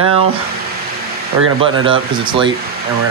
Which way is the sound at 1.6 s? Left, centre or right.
Centre.